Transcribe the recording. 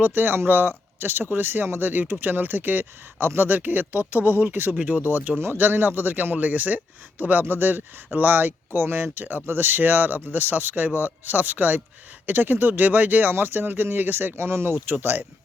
আমরা চেষ্টা করেছি আমাদের ইউটিউব চ্যানেল থেকে আপনাদেরকে তথ্যবহুল কিছু ভিডিও দেওয়ার জন্য। জানি না আপনাদের কেমন লেগেছে, তবে আপনাদের লাইক, কমেন্ট, আপনাদের শেয়ার, আপনাদের সাবস্ক্রাইব, এটা কিন্তু day by day আমার চ্যানেলকে নিয়ে গেছে এক অনন্য উচ্চতায়।